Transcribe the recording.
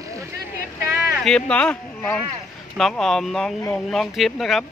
ชื่อทิพย์จ้า ทิพย์เนาะ น้องออมน้องนงน้องทิพย์นะครับ